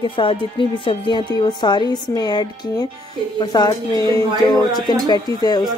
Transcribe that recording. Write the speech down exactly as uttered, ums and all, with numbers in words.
के साथ जितनी भी सब्जियां थी वो सारी इसमें ऐड की हैं और साथ में जो चिकन पैटीज है।